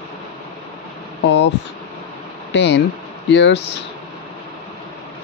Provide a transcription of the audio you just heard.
of 10 years.